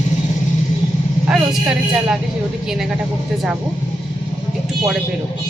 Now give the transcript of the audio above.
আর রোজকারের যা লাগে সেগুলো কেনাকাটা করতে যাব, একটু পরে বেরোবো।